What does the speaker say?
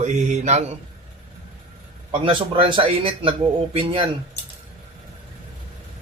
Ihinang. Pag nasobrahan sa init, nag-o-open yan.